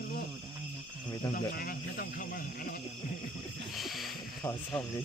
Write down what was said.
ดูได้นะคะ ไม่ต้องเยอะ ไม่ต้องเข้ามาหาหรอก ขอส่องนิด